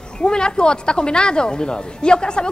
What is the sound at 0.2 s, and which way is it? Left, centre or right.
Speech, left.